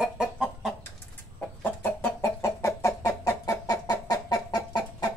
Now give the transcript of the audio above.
(no speech)